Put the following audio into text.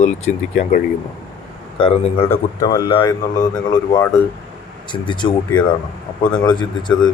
ചിന്തിക്കാൻ കഴിയുന്നു. കാരണം നിങ്ങളുടെ കുറ്റമല്ല എന്നുള്ളത് നിങ്ങൾ ഒരുപാട് ചിന്തിച്ചു കൂട്ടിയതാണ്. അപ്പോൾ നിങ്ങൾ ചിന്തിച്ചത്.